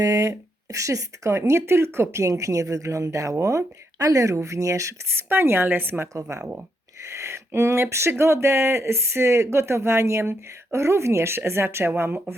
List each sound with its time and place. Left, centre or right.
0.0 s speech: right
5.3 s speech: right
7.1 s speech: right